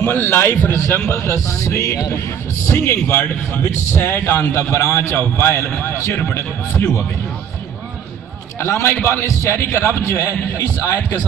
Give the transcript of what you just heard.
Human life resembles the sweet singing bird which sat on the branch of while chirped flew away. Allama Iqbal ने इस शायरी का रब्त जो है इस आयत के साथ।